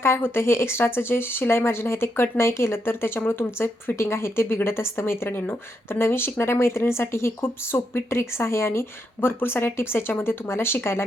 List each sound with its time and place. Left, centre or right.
0.0 s speech: left
3.6 s speech: left